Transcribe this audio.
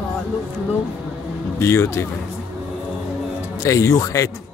Oh, it looks lovely. Beautiful. Hey, you hat.